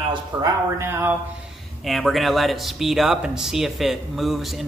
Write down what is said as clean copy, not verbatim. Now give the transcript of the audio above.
Miles per hour now, and we're gonna let it speed up and see if it moves into